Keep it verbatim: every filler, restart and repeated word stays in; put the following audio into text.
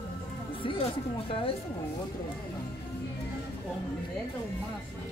Pues sí, así como está eso o otro. Completo más.